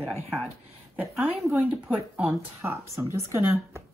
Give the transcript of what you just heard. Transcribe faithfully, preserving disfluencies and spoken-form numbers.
That I had that I am going to put on top. So I'm just gonna